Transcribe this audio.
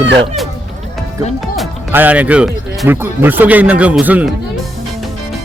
뭐 아니 그 물 속에 있는 그 무슨.